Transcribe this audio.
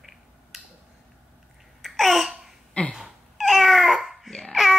Yeah.